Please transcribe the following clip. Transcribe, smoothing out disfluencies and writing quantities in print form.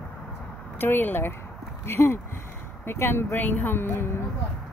Trailer. We can bring home.